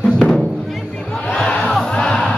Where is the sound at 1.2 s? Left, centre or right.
Centre.